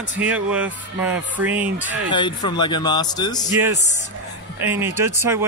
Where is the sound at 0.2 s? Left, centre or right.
Centre.